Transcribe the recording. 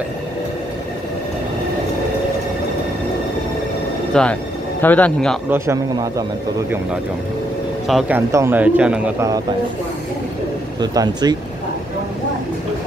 在台北站停靠，若下面个马咱们多多点我们大家超感动的，竟然能够搭到淡水，是淡水。